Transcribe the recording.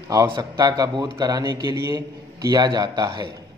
आवश्यकता का बोध कराने के लिए किया जाता है।